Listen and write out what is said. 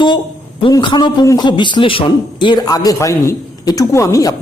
পুঙ্খানুপুঙ্খ বিশ্লেষণ এর আগে হয়নি, এটুকু আমি।